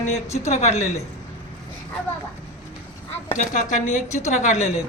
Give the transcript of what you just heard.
एक चित्र काढलेलं आहे. त्या काकांनी एक चित्र काढलेलं आहे.